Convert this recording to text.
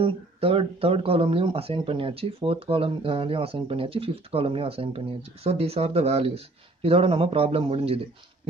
Third காலம்லேயும் assign பண்ணியாச்சு, fourth காலம்லேயும் assign பண்ணியாச்சு, fifth காலம்லேயும் assign பண்ணியாச்சு. So these are the values. இதோட நம்ம ப்ராப்ளம் முடிஞ்சுது.